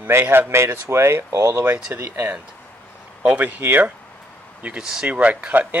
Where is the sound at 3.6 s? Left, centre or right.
Right.